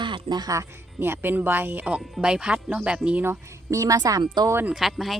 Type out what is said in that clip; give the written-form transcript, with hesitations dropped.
ตินะคะ เนี่ยเป็นใบออกใบพัดเนาะแบบนี้เนาะมีมา3ต้นคัดมาให้